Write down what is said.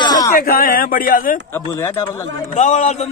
छक्के खाए हैं बढ़िया से। अब बोले यार। बाबा।